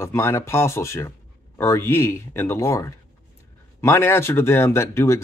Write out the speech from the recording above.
of mine apostleship, or ye in the Lord. Mine answer to them that do